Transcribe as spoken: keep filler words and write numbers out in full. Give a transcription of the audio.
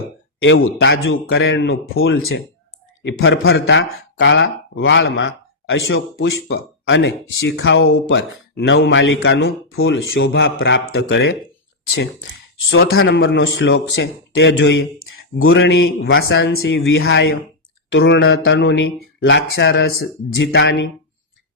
એવું તાજું કરેણનું ફૂલ છે. એ ફરફરતા કાળા વાળમાં અશોક પુષ્પ અને શિખાઓ ઉપર નવમાલિકાનું ફૂલ શોભા પ્રાપ્ત કરે છે. ચોથા નંબરનો શ્લોક છે તે જોઈએ. ગુરણી વાસાંસી વિહાય તૃણ તનુની લાક્ષારસ જીતાની.